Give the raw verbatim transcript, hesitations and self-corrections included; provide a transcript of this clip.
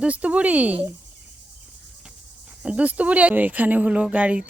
দুস্তু বুড়ি, দুস্তু বুড়ি। এখানে হলো গাড়ি।